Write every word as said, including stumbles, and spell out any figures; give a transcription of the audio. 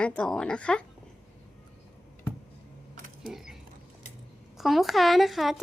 จอนะคะ ของลูกค้านะคะ